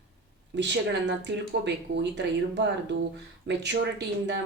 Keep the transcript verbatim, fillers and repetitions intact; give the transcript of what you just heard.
ವಿಷಯಗಳನ್ನು ತಿಳ್ಕೋಬೇಕು, ಈ ಥರ ಇರಬಾರ್ದು, ಮೆಚ್ಯೂರಿಟಿಯಿಂದ.